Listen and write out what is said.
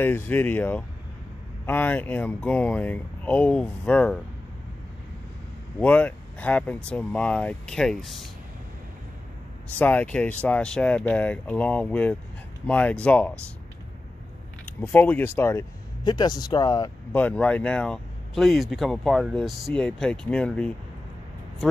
Today's video, I am going over what happened to my case, side case, side shad bag, along with my exhaust. Before we get started, hit that subscribe button right now. Please become a part of this CA Pay community.